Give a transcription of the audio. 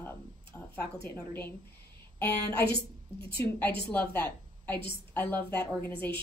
faculty at Notre Dame. And I just love that. I love that organization.